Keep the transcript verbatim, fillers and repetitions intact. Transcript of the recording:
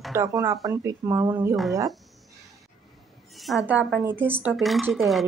टाकून आपण पीठ मळून घेऊयात. आता आपण इथे स्टफिंगची तयारी.